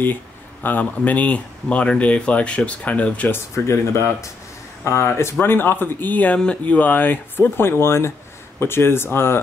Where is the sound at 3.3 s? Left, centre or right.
Left.